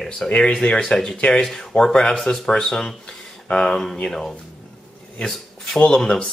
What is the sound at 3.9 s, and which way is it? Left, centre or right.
Speech, left.